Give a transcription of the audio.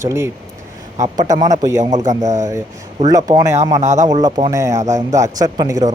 சொல்லி அப்பட்டமான பொய். அவங்களுக்கு அந்த உள்ளே போனேன், ஆமாம் நான் தான் உள்ளே போனேன், அதை வந்து அக்செப்ட் பண்ணிக்கிற ஒரு.